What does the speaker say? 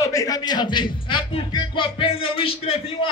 Também na minha vez. É porque com a pena eu escrevi uma.